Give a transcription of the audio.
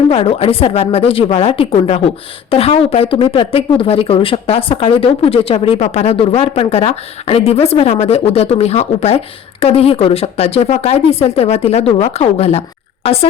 वाढो आणि सर्वांमध्ये जिव्हाळा टिकून राहू. तर हा उपाय तुम्ही प्रत्येक बुधवारी करू शकता. सकाळी देवपूजेच्या वेळी बापांना दुर्वा अर्पण करा आणि दिवसभरामध्ये उद्या तुम्ही हा उपाय कधीही करू शकता. जेव्हा काय दिसेल तेव्हा तिला दुर्वा खाऊ घाला. असं.